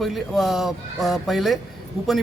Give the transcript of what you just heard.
पहिले.